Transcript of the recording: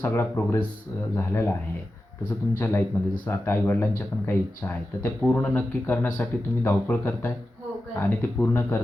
सगळा प्रोग्रेस झालेला आहे, तसं तुमच्या लाईफमध्ये जसं आता आईवडिलांच्या पण काही इच्छा आहे, तर त्या पूर्ण नक्की करण्यासाठी तुम्ही धावपळ करताय? हो. आणि ते पूर्ण.